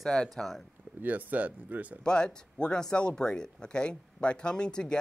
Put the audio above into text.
Sad time. Yes, sad, very sad. But we're going to celebrate it, okay? By coming together.